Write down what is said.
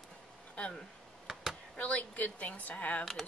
Really good things to have is